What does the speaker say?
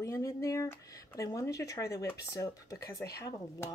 In there, but I wanted to try the whipped soap because I have a lot.